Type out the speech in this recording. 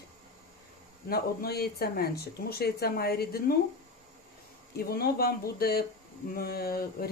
На одно яйце менше, тому що яйце має рідину, і воно вам буде.